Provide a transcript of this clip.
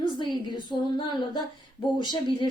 ilgili sorunlarla da boğuşabilirsiniz.